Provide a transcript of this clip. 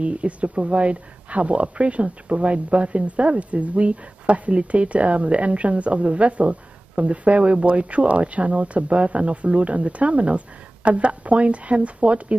Is to provide harbor operations, to provide berthing services. We facilitate the entrance of the vessel from the fairway buoy through our channel to berth and offload on the terminals. At that point, henceforth, is